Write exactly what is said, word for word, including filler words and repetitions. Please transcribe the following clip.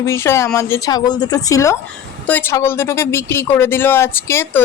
বিষয়, আমার যে ছাগল দুটো ছিল, তো ওই ছাগল দুটোকে বিক্রি করে দিল আজকে। তো।